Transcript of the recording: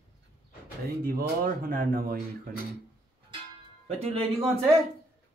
در این دیوار هنرنمایی می‌کنیم. و تو لینی گانچه؟